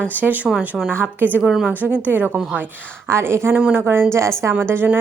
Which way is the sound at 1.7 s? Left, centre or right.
Right.